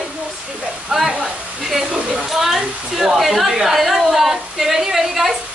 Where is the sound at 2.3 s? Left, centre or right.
Centre.